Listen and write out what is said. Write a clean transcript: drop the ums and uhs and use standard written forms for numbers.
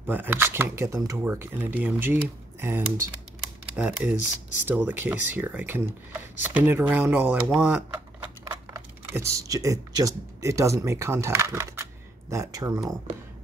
But I just can't get them to work in a DMG, and that is still the case here. I can spin it around all I want. It doesn't make contact with that terminal.